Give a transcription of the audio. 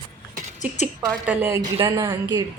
ಚಿಕ್ಕ ಚಿಕ್ಕ ಪಾಟಲ್ಲೇ ಗಿಡನ ಹಾಗೆ.